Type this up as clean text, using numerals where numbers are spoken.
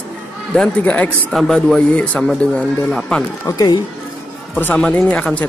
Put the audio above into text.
Dan 3X tambah 2Y sama dengan 8. Oke, persamaan ini akan saya